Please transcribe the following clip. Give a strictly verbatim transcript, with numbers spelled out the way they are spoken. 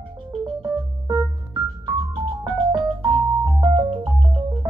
(no speech)